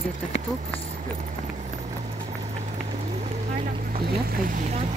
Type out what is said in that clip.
Автобус. Я поеду.